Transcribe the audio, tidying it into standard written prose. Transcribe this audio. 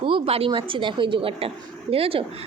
খুব বাড়ি মারছে দেখো এই জোকারটা, দেখেছো?